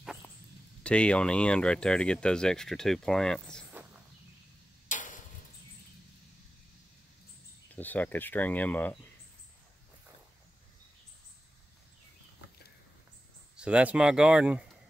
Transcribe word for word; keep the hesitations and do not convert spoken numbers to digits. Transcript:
T on the end right there to get those extra two plants. Just so I could string them up. So that's my garden.